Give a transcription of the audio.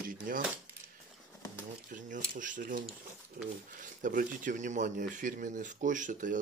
Дня. Вот принес почтальон. Обратите внимание, фирменный скотч, это я.